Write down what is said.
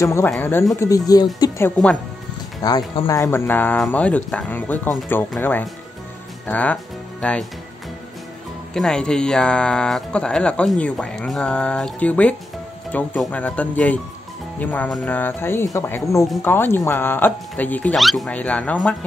Chào mừng các bạn đến với cái video tiếp theo của mình. Rồi, hôm nay mình mới được tặng một cái con chuột này các bạn. Đó, đây. Cái này thì có thể là có nhiều bạn chưa biết con chuột này là tên gì. Nhưng mà mình thấy các bạn cũng nuôi cũng có nhưng mà ít. Tại vì cái dòng chuột này là nó mắc.